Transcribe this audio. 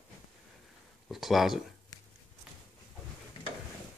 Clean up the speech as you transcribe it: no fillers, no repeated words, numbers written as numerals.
With closet.